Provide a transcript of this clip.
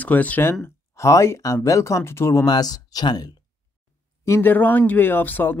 Question. Hi and welcome to TurboMath channel. In the wrong way of solving